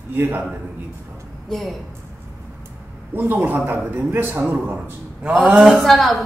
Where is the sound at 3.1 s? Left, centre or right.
Right.